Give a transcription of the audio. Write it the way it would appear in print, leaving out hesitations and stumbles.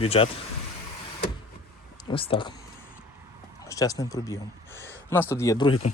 Бюджет. Ось так. З чесним пробігом. У нас тут є другий комплект.